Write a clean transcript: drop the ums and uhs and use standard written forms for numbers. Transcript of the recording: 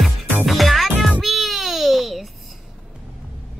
Ziana Reese.